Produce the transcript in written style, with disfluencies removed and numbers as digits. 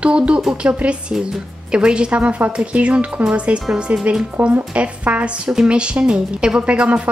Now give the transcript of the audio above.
Tudo o que eu preciso. Eu vou editar uma foto aqui junto com vocês pra vocês verem como é fácil de mexer nele. Eu vou pegar uma foto.